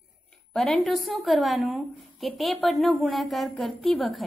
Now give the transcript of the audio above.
પરંતુ શું કરવાનું કે તે પદનો ગુણાકાર કરતી વખતે.